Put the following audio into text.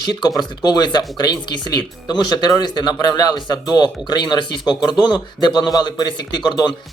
Чітко прослідковується український слід, тому що терористи направлялися до україно-російського кордону, де планували пересікти кордон.